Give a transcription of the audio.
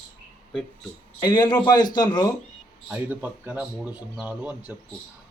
పెట్టు. 5,000 రూపాయలు ఇస్తుండ్రు. ఐదు పక్కన మూడు సున్నాలు అని చెప్పు.